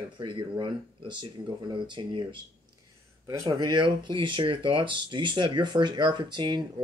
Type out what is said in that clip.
A pretty good run. Let's see if we can go for another 10 years. But that's my video. Please share your thoughts. Do you still have your first AR-15?